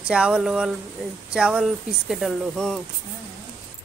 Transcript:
चावल वावल चावल पीस के डललू हूँ।